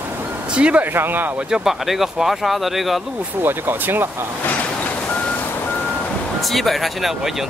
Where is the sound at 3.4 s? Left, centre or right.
Right.